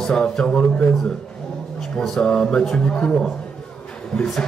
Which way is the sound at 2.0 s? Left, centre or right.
Centre.